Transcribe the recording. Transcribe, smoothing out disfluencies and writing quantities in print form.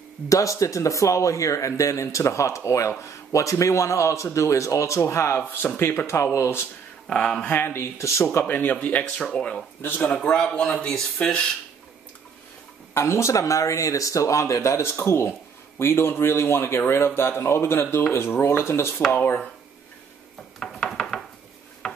Dust it in the flour here and then into the hot oil. What you may want to also do is also have some paper towels handy to soak up any of the extra oil. I'm just going to grab one of these fish, and most of the marinade is still on there. That is cool. We don't really want to get rid of that, and all we're going to do is roll it in this flour.